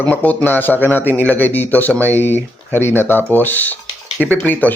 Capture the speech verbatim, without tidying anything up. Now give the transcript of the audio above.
Pag makot na, saka natin ilagay dito sa may harina tapos ipiprito.